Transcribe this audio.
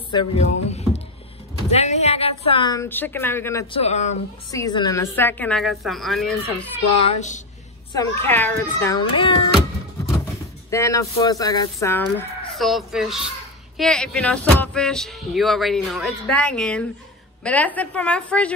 Cereal. Then here I got some chicken that we're gonna season in a second. I got some onions, some squash, some carrots down there. Then of course I got some saltfish here. If you know saltfish, you already know it's banging. But that's it for my fridge.